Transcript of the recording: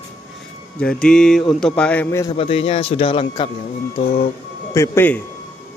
Jadi untuk Pak Emir sepertinya sudah lengkap ya untuk BP.